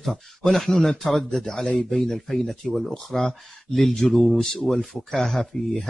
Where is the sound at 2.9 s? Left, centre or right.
Centre.